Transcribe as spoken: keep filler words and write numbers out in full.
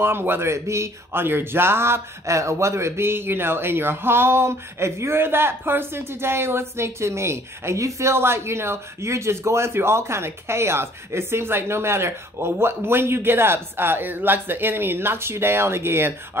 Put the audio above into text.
Whether it be on your job, uh, whether it be, you know, in your home. If you're that person today listening to me and you feel like, you know, you're just going through all kind of chaos. It seems like no matter what, when you get up, uh, it, like the enemy knocks you down again, or